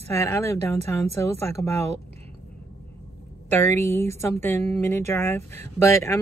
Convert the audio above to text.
Side. I live downtown, so it's like about 30 something minute drive, but I'm